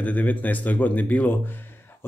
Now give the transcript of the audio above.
2019. godini bilo.